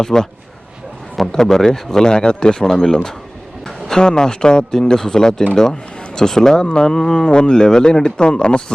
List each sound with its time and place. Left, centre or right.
0.0 s speech: centre